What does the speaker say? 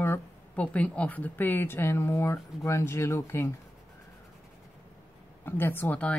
Popping off the page and more grungy looking. That's what I